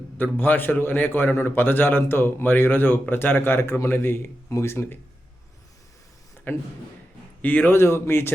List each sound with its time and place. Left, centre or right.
0.2 s a man's voice: left
6.5 s a man's voice: left
7.7 s speech: left